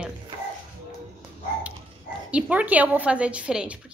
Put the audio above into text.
E por que eu vou fazer diferente? Porque